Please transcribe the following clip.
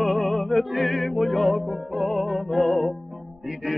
мене ти моя кохана, іди.